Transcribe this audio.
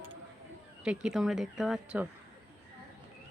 এটা কি তোমরা দেখতে পাচ্ছ?